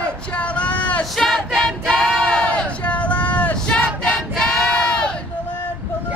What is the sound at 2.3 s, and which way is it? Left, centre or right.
Crowd, centre.